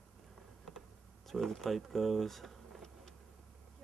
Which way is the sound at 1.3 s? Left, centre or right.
Centre.